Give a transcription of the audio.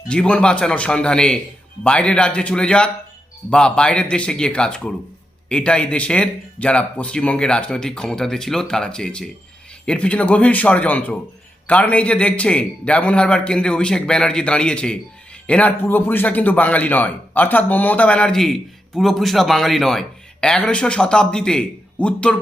জীবন বাঁচানোর সন্ধানে বাইরের রাজ্যে চলে যাক বা বাইরের দেশে গিয়ে কাজ করুক। এটাই দেশের যারা পশ্চিমবঙ্গের রাজনৈতিক ক্ষমতাতে ছিল তারা চেয়েছে। এর পিছনে গভীর ষড়যন্ত্র। কারণ এই যে দেখছেন ডায়মন্ড হারবার কেন্দ্রে অভিষেক ব্যানার্জি দাঁড়িয়েছে, এনার পূর্বপুরুষরা কিন্তু বাঙালি নয়, অর্থাৎ মমতা ব্যানার্জি পূর্বপুরুষরা বাঙালি নয়। 1100 শতাব্দীতে উত্তর